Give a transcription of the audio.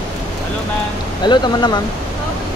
Hello ma'am. Hello Tamannaah ma'am.